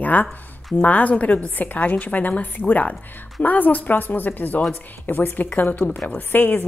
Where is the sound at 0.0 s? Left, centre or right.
Left.